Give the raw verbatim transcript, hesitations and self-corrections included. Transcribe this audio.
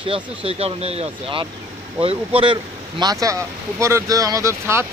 আছে, সেই কারণেই আছে। আর ওই উপরের মাচা, উপরের যে আমাদের ছাদ।